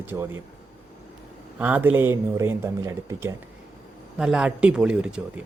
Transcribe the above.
ചോദ്യം. ആദിലയെയും നൂറയും തമ്മിൽ അടുപ്പിക്കാൻ നല്ല അടിപൊളി ഒരു ചോദ്യം.